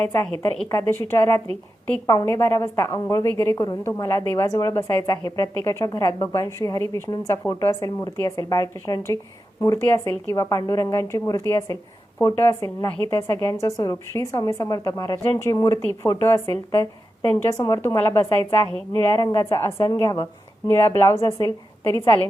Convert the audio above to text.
आहे तर एकादशीच्या रात्री ठीक 11:45 वाजता अंघोळ वगैरे करून तुम्हाला देवाजवळ बसायचं आहे. प्रत्येकाच्या घरात भगवान श्री हरी विष्णूंचा फोटो असेल, मूर्ती असेल, बाळकृष्णांची मूर्ती असेल किंवा पांडुरंगांची मूर्ती असेल, फोटो असेल, नाही तर सगळ्यांचं स्वरूप श्री स्वामी समर्थ महाराजांची मूर्ती, फोटो असेल तर त्यांच्यासमोर तुम्हाला बसायचं आहे. निळ्या रंगाचं आसन घ्यावं, निळा ब्लाऊज असेल तरी चालेल.